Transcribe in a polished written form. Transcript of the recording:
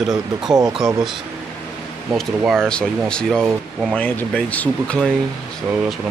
The coil covers, most of the wires, so you won't see those. Want my engine bay super clean, so that's what I'm